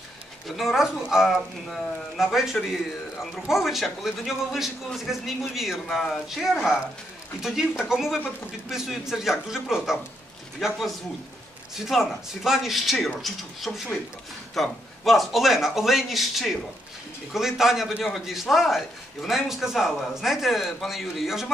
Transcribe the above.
І одного разу на вечорі Андруховича, коли до нього вишикувалася якась неймовірна черга, і тоді в такому випадку підписуються ж як? Дуже просто, там, типу, як вас звуть? Світлана, Світлані щиро, чуть-чуть, щоб швидко. Там, вас, Олена, Олені щиро. І коли Таня до нього дійшла, і вона йому сказала: знаєте, пане Юрію, я вже